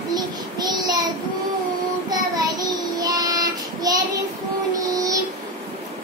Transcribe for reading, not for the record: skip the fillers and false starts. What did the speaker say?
لي من لدنك وليا يرثني.